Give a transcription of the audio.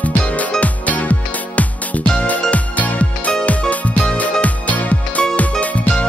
(no speech)